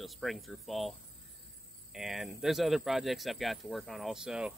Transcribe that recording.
So spring through fall. And there's other projects I've got to work on also.